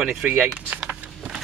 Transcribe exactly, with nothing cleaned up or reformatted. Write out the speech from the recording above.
twenty-three eight.